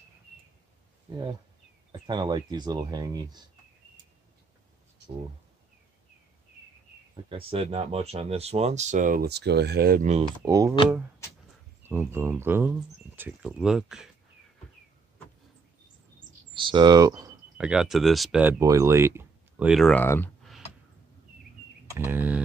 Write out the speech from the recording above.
Yeah, I kind of like these little hangies. Cool. Like I said, not much on this one, so let's go ahead, move over. Boom, boom, boom, and take a look. So I got to this bad boy later on, and